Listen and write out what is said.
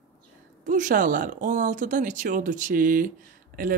Bu uşaqlar 16-dan 2 odur ki, elə.